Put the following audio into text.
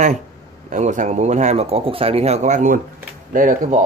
Đấy, nguồn sạc là 442 mà có cục sạc đi theo các bác luôn. Đây là cái vỏ.